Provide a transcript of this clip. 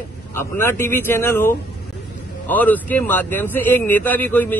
अपना TV channel हो और उसके माध्यम से एक नेता भी कोई मिल।